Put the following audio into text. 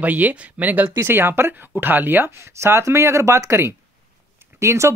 भाई ये मैंने गलती से यहाँ पर उठा लिया। साथ में ही अगर बात करें 300।